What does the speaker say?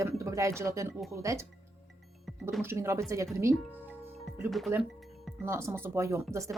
Додають желатин у холодець, бо тому що він робиться як ремінь. Люблю, коли воно само собою застиває.